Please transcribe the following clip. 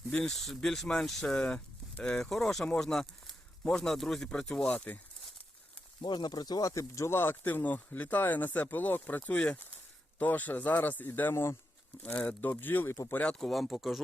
Більш-менш хороша, можна, друзі, працювати. Можна працювати, бджола активно літає, несе пилок, працює. Тож зараз йдемо до бджіл і по порядку вам покажу.